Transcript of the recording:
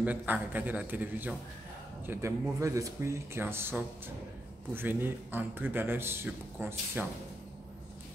Mettent à regarder la télévision, il y a des mauvais esprits qui en sortent pour venir entrer dans leur subconscient.